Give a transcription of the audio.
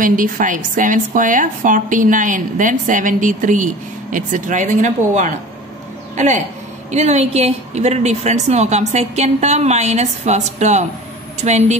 25, 7 square 49, then 73, etcetera. ഇതിങ്ങനെ പോവാണ്, അല്ലേ? ഇനി നോക്കിയേ, ഇവരുടെ ഡിഫറൻസ് നോക്കാം. Second term minus first term 20.